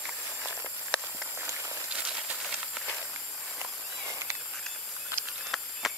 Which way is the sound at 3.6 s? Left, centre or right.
Right.